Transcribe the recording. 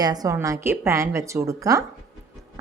Gas ഓണാക്കി pan വെച്ച് കൊടുക്കുക.